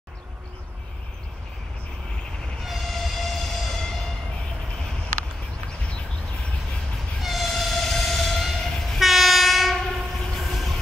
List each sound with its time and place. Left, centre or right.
2.6 s train: centre
7.2 s train: centre